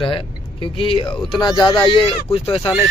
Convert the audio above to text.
रहे, क्योंकि उतना ज़्यादा ये कुछ तो ऐसा नहीं।